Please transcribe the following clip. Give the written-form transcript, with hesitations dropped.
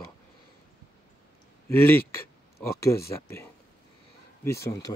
Lik a közepén. Viszont.